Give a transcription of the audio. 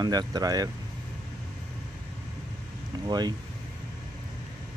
De traer hoy.